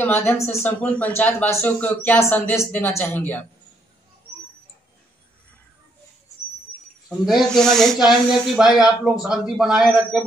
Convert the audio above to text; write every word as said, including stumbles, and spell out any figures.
के माध्यम से संपूर्ण पंचायत वासियों को क्या संदेश देना चाहेंगे आप? संदेश देना यही चाहेंगे कि भाई आप लोग शांति बनाए रखें।